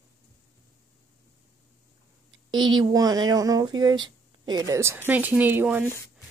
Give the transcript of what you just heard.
81. I don't know if you guys... There it is. 1981.